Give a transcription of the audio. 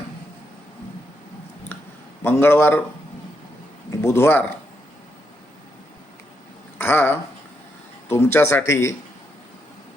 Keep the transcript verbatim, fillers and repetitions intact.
मंगळवार, बुधवार हा तुमच्यासाठी.